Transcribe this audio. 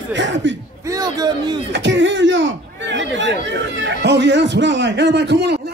Happy. Feel good music. I can't hear y'all. Oh yeah, that's what I like. Everybody come on.